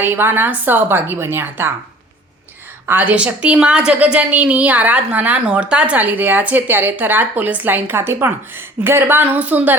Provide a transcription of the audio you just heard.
રેવાના સહભાગી બન્યા હતા. આદ્યશક્તિમાં જગજનનીની આરાધનાના નોરતા ચાલી રહ્યા છે, ત્યારે થરાદ પોલીસ લાઇન ખાતે પણ ગરબાનું સુંદર.